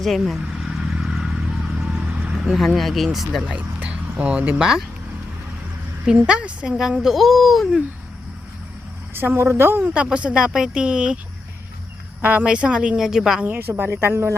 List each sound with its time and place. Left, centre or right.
0.0 s speech: centre
1.0 s vehicle: centre
2.6 s speech: centre
3.4 s music: centre
4.2 s speech: centre
6.1 s speech: centre
9.1 s a woman's voice: right
9.9 s speech: centre
12.2 s speech: centre
13.4 s a woman's voice: right